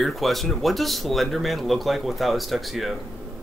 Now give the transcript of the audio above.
Weird question. What does Slenderman look like without his tuxedo?